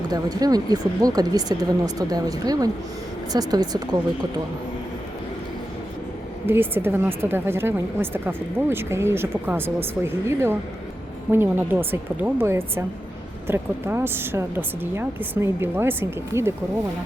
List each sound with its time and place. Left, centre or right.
0.1 s a woman's voice: centre
6.4 s a woman's voice: centre